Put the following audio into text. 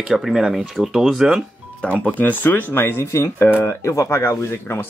Aqui, ó, primeiramente que eu tô usando. Tá um pouquinho sujo, mas enfim. Eu vou apagar a luz aqui pra mostrar.